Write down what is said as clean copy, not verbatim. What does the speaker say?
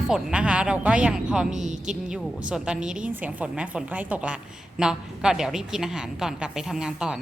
ฝนนะคะ เราก็ยังพอมีกินอยู่ ส่วนตอนนี้ได้ยินเสียงฝนไหมฝนใกล้ตกละเนาะก็เดี๋ยวรีบกินอาหารก่อนกลับไปทำงานต่อ